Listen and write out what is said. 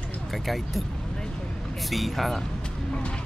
ใกล้ๆตึก C5